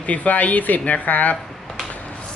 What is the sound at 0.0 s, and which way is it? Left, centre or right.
Speech, left.